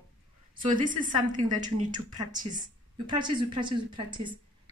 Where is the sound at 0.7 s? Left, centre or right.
Centre.